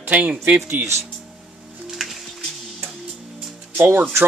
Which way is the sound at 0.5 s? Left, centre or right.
Right.